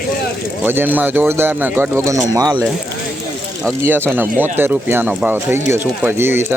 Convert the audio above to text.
વજનમાં જોરદાર ને કટ વગરનો માલ હે. 1172 રૂપિયાનો ભાવ થઈ ગયો સુપર જીવી.